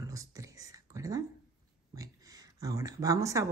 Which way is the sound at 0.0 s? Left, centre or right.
Centre.